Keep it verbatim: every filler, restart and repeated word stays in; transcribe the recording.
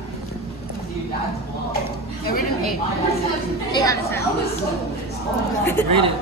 I rate an eight. Eight out of ten. Rate it.